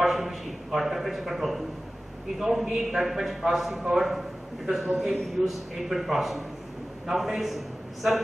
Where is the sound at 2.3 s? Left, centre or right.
Centre.